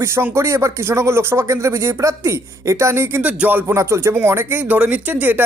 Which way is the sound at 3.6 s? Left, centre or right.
Right.